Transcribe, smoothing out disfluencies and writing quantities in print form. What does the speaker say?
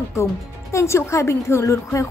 Cùng, tên Triệu Khai bình thường luôn khoe.